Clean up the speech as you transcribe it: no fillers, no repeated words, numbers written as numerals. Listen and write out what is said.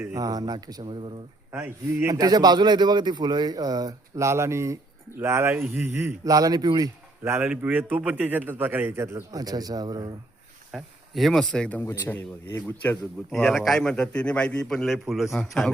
हा, नागकेशरमध्ये, बरोबर. हा, ही एक आणि त्याच्या बाजूला येते बघा ती फुलं, लाल आणि लाल आणि ही ही लाल आणि पिवळी. लाल आणि पिवळी आहे, तो पण त्याच्यातलाच प्रकार आहे, याच्यातलाच प्रकार. अच्छा, बरोबर. हे मस्त आहे एकदम गुच्छ. हे बघ, हे गुच्छाचं गुच्छ. याला काय म्हणतात ते नाही माहिती, पण लय फुलं छान.